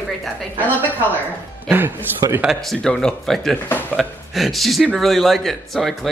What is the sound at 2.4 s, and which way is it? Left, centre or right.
Speech, centre.